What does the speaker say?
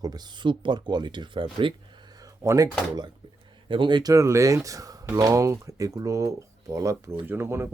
করবে। সুপার কোয়ালিটির ফ্যাব্রিক, অনেক ভালো লাগবে। এবং এটার লেন্থ লং এগুলো বলার প্রয়োজনও মনে।